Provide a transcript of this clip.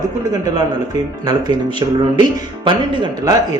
11 గంటల 40 నిమిషముల నుండి 12 గంటల